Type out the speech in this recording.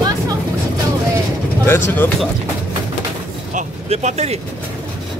마셔 보시죠, 왜? 여자친구 없어 아직. 아, 내 배터리.